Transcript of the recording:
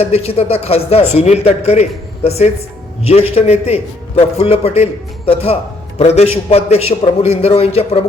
अध्यक्ष तथा खासदार सुनील तटकरे तसेच ज्येष्ठ नेते प्रफुल्ल पटेल तथा प्रदेश उपाध्यक्ष प्रमोद हिंदराव यांच्या प्रमुख.